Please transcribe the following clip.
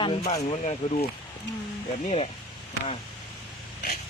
บ้านเหมือนกันคือดู แบบนี้แหละ